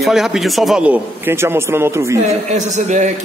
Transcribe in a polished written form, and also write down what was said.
Fale rapidinho, só o valor, que a gente já mostrou no outro vídeo. Essa CBR aqui.